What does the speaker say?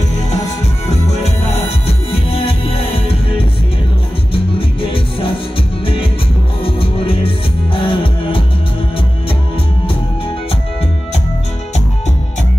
Recuerda que en el cielo riquezas mejores hay.